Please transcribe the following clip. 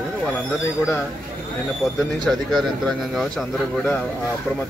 వాళ్ళందరినీ కూడా నిన్న పొద్దున్న నుంచి అధికార యంత్రాంగం కావచ్చు, అందరూ కూడా అప్రమత్త.